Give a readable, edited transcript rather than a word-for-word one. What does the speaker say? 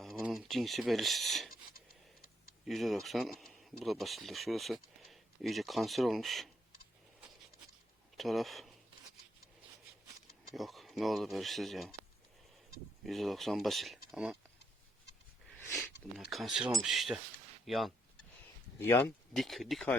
Bunun cinsi belirsiz. %90 bu da basildir. Şurası iyice kanser olmuş. Bu taraf yok. Ne oldu belirsiz ya. %90 basil ama bunlar kanser olmuş işte. Yan. Yan dik dik.